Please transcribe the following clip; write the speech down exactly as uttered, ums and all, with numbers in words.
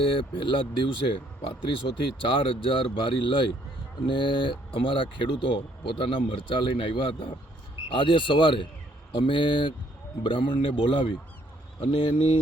પહેલાં જ દિવસે પાંત્રીસોથી ચાર હજાર ભારી લઈ અને અમારા ખેડૂતો પોતાના મરચાં લઈને આવ્યા હતા. આજે સવારે અમે બ્રાહ્મણને બોલાવી અને એની.